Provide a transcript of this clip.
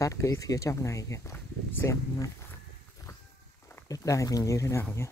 Sát cái phía trong này xem đất đai mình như thế nào nhé.